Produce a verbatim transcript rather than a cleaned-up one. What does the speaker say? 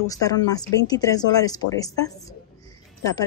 Gustaron más. veintitrés dólares por estas. La